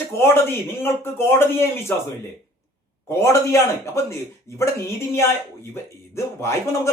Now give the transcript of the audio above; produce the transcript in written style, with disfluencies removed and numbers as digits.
കോടതി, നിങ്ങൾക്ക് കോടതിയെയും വിശ്വാസമില്ലേ? കോടതിയാണ്. അപ്പൊ ഇവിടെ നീതിന്യായ ഇത് വായിക്കുമ്പോൾ നമുക്ക്.